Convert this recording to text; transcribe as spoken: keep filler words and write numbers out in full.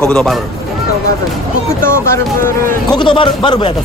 黒糖バル。黒糖バルブル。黒糖バルバルブやった。